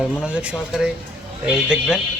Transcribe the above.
মনোযোগ সহকারে দেখবেন।